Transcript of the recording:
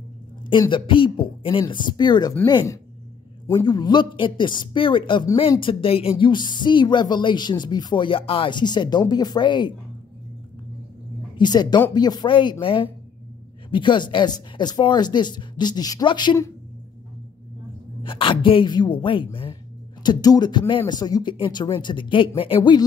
In the people and in the spirit of men. When you look at the spirit of men today and you see revelations before your eyes, he said, don't be afraid. He said, don't be afraid, man. Because as far as this destruction, I gave you away, man, to do the commandments so you can enter into the gate, man. And we